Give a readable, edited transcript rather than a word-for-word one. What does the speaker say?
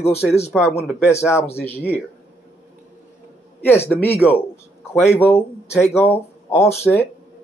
Gonna say this is probably one of the best albums this year. Yes, the Migos, Quavo, Takeoff, Offset.